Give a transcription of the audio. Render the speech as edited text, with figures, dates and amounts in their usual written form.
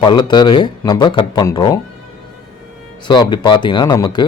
பள்ளத்தை நம்ம கட் பண்ணுறோம். ஸோ அப்படி பார்த்தீங்கன்னா நமக்கு